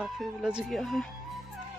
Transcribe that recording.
काफ़ी उलझ गया है।